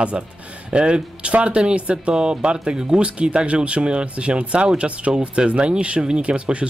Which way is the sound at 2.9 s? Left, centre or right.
Right.